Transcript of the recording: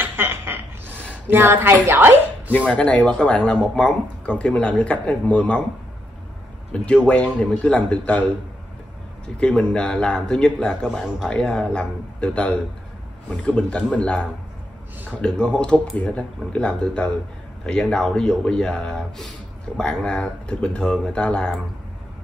Nhờ thầy giỏi. Nhưng mà cái này mà các bạn là một móng, còn khi mình làm cho khách 10 móng. Mình chưa quen thì mình cứ làm từ từ. Thì khi mình làm, thứ nhất là các bạn phải làm từ từ, mình cứ bình tĩnh mình làm, đừng có hối thúc gì hết á, mình cứ làm từ từ. Thời gian đầu, ví dụ bây giờ các bạn thực bình thường người ta làm.